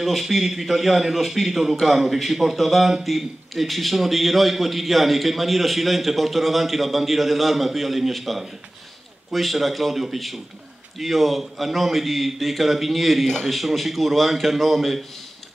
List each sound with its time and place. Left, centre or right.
0.0 s a man's voice: centre